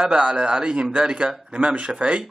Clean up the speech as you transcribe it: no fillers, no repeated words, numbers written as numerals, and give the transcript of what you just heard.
أبى عليهم ذلك الإمام الشافعي.